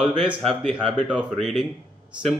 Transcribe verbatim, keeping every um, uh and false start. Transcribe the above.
Always have the habit of reading simple.